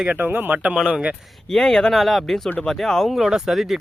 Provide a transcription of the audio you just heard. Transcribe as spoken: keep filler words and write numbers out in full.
கெட்டவங்க, மட்டமானவங்க. ஏன் எதனால் அப்படின்னு சொல்லிட்டு பார்த்தீங்கன்னா அவங்களோட சதி.